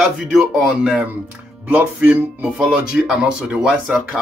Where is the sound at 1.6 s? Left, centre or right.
Right.